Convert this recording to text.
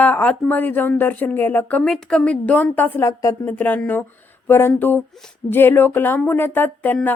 आतमध्ये जाऊन दर्शन घ्यायला कमीत कमी 2 तास लागतात मित्रांनो. परंतु जे लोक लांबून येतात त्यांना.